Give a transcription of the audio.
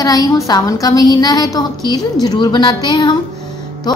आई हूँ। सावन का महीना है तो खीर ज़रूर बनाते हैं हम। तो।